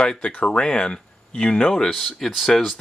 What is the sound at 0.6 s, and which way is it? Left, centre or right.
Speech, centre.